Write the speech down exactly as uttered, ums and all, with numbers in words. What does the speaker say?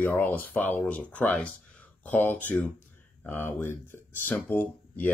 We are all, as followers of Christ, called to, uh, with simple yet